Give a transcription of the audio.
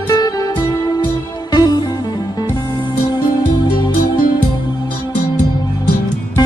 (no speech)